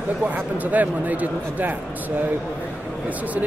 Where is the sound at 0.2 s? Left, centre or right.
Right.